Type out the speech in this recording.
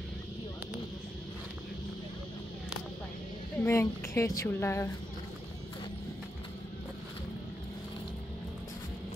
Vean qué chulada.